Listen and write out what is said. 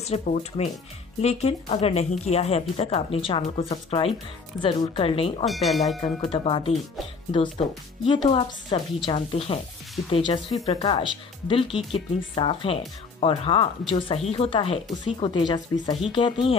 Report में। लेकिन अगर नहीं किया है अभी तक आपने चैनल को सब्सक्राइब जरूर कर लें और बेल आइकन को दबा दें। दोस्तों, ये तो आप सभी जानते हैं कि तेजस्वी प्रकाश दिल की कितनी साफ हैं और हाँ, जो सही होता है उसी को तेजस्वी सही कहती हैं।